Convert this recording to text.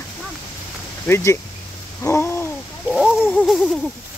Reggie. Oh.